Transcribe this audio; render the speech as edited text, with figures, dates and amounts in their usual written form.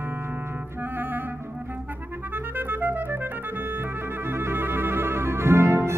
(no speech)